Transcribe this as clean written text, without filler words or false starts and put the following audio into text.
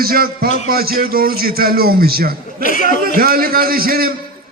Park bahçeleri doğru yeterli olmayacak. Değerli kardeşlerim,